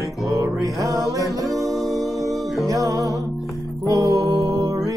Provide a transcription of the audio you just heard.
Glory, hallelujah. Glory.